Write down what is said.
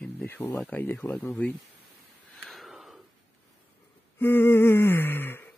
Quem não deixou o like aí, deixa o like no vídeo.